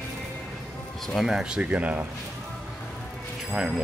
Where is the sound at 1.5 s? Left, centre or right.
Right.